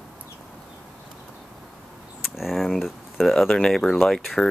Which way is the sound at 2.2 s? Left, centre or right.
Centre.